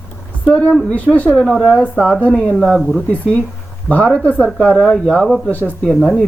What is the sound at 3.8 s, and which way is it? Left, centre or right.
Speech, left.